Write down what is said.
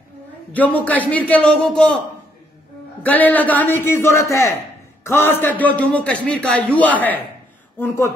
जम्मू कश्मीर के लोगों को गले लगाने की जरूरत है, खासकर जो जम्मू कश्मीर का युवा है उनको।